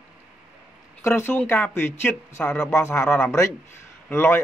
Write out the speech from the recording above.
ក្រសួងការពារជាតិរបស់សហរដ្ឋអាមេរិក Lloyd។